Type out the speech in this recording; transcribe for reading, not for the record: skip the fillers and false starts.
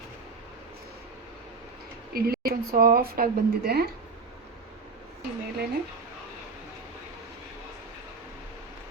ಇಡ್ಲಿ ಒಂದು ಸಾಫ್ಟಾಗಿ ಬಂದಿದೆ. ಈ ಮೇಲೇ.